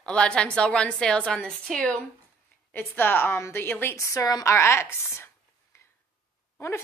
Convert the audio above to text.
A lot of times they'll run sales on this too. It's the Elite Serum RX. I wonder if